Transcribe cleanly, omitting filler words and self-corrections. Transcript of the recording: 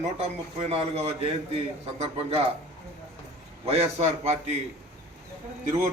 134వ జయంతి సందర్భంగా వైఎస్ఆర్ పార్టీ తిరువూరు.